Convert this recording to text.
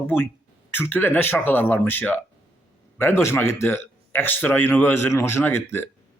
Bu Türk'te de ne şarkılar varmış ya. Ben de hoşuma gitti. Extra Universal'ın hoşuna gitti.